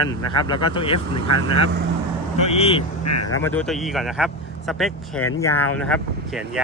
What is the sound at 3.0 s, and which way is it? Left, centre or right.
Speech, left.